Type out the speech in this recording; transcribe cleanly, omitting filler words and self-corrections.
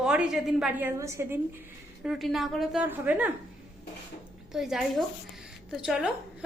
পরই যেদিন বাড়ি আসবো সেদিন রুটি না করে তো আর হবে না। তো যাই হোক, তো চলো।